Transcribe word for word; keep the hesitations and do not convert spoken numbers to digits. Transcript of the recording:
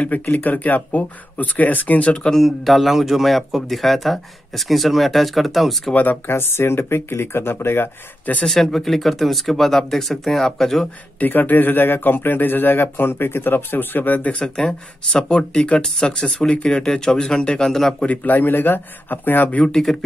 पे क्लिक करके आपको उसके स्क्रीनशॉट कर डालना होगा जो मैं आपको दिखाया था, स्क्रीनशॉट में अटैच करता हूँ। उसके बाद आपको यहाँ सेंड पे क्लिक करना पड़ेगा। जैसे सेंड पे क्लिक करते हैं उसके बाद आप देख सकते हैं आपका जो टिकट रेज हो जाएगा, कंप्लेंट रेज हो जाएगा फोन पे की तरफ से। उसके बाद देख सकते हैं support ticket successfully created, चौबीस घंटे के अंदर आपको रिप्लाई मिलेगा। आपको यहाँ व्यू टिकट।